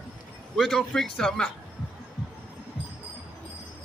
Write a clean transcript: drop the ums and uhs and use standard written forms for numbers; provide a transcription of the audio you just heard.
We're gonna freak something out.